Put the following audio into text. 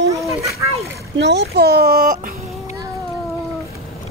No po.